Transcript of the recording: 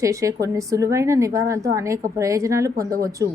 చేసే కొన్ని సులువైన నివారణలతో అనేక ప్రయోజనాలు పొందవచ్చు.